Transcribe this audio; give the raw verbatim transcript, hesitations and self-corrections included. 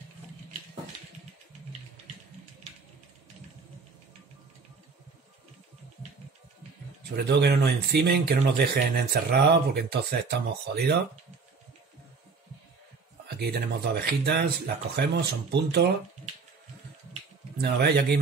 Sobre todo que no nos encimen, que no nos dejen encerrados, porque entonces estamos jodidos. Aquí tenemos dos abejitas, las cogemos, son puntos. No, ¿veis? Aquí